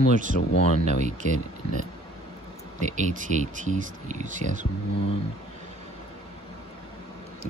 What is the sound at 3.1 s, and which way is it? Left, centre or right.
Speech, right.